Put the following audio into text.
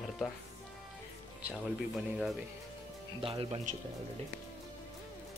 भरता, चावल भी बनेगा अभी, दाल बन चुका है ऑलरेडी।